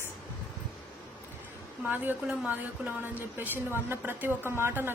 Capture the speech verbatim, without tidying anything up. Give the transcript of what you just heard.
మాదిగ కులం, మాదిగ కులం అని చెప్పేసి నువ్వు అన్న ప్రతి ఒక్క మాట నాకు.